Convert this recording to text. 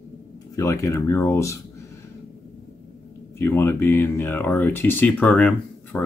If you like intramurals, if you want to be in the ROTC program, as far